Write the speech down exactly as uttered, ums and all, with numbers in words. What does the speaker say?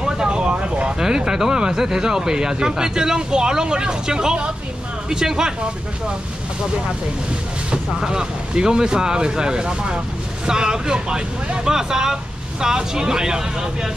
哎，你大东啊嘛使提出来白啊，干贝这拢外拢予你一千块，一千块。伊讲欲三盒袂使袂？三盒六百，肉三三七百啦。